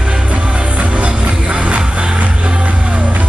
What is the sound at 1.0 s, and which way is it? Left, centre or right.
Music, right.